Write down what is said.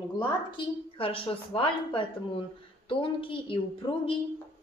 Гладкий, хорошо свален, поэтому он тонкий и упругий.